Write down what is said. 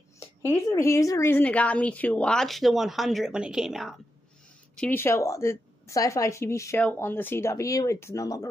He's the reason it got me to watch The 100 when it came out. TV show, the sci-fi TV show on the CW. It's no longer